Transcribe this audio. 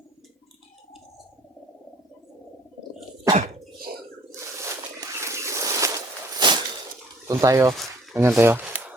Doon tayo. Ganyan tayo.